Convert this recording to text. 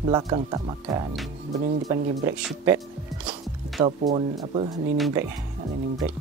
Belakang tak makan. Benda ni dipanggil brake shoe pad ataupun apa, lining brake. Lining brake.